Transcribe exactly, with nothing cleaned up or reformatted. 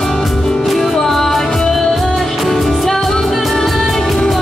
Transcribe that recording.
You are good, so good. You